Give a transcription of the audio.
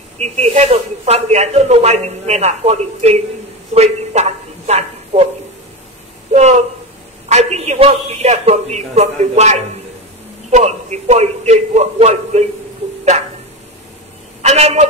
He's the head of the family. I don't know why these men are calling, saying 20, 30, 30, 40. So I think he wants to hear from the wife first before he says what is going to put down. And I must